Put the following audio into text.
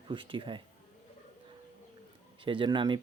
পুষ্টি পায়। সেজন্য আমি।